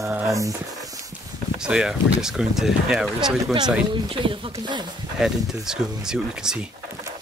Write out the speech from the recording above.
And so yeah, we're just about to go inside, head into the school and see what we can see.